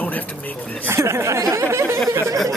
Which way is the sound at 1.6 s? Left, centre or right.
Right.